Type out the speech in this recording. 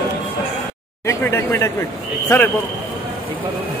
एक मिनट, एक मिनट, एक मिनट सर, एक बार।